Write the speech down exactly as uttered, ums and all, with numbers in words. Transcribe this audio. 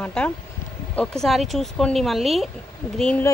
ఒకసారి చూసుకోండి మళ్ళీ గ్రీన్లో.